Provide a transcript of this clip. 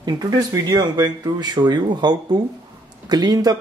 In today's video, I'm going to show you how to clean the